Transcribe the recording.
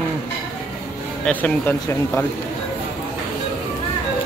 SM Grand Central.